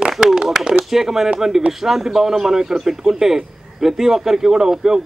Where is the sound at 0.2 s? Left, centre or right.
Centre.